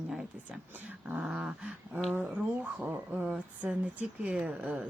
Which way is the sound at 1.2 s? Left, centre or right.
Centre.